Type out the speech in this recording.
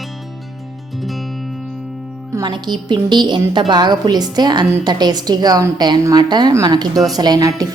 మనకి పిండి ఎంత బాగా పులిస్తే అంత టేస్టీగా ఉంటాయి అన్నమాట. మనకి దోశలైనా.